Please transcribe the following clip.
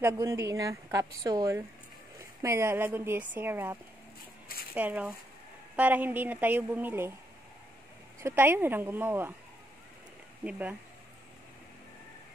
Lagundi na capsule. May lagundi syrup. Pero, para hindi na tayo bumili, so tayo na lang gumawa. 'Di ba?